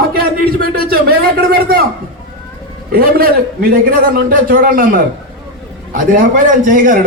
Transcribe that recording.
Okay అన్ని విడిచిపెట్టి వచ్చాం, మేము ఎక్కడ పెడతాం? ఏం లేదు, మీ దగ్గర ఏదన్నా ఉంటే చూడండి అన్నారు. అది లేకపోయినా ఆయన చేయగలడు.